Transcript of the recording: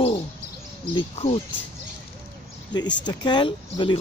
ליקוט, להסתכל ולראות.